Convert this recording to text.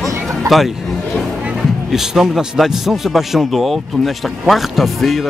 Tá aí. Estamos na cidade de São Sebastião do Alto, nesta quarta-feira.